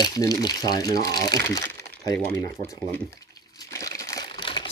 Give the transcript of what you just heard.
And then we'll try it, and then I'll tell you what I mean afterwards. Hold on.